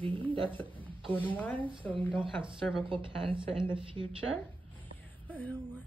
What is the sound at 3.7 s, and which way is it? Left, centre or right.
Speech, centre.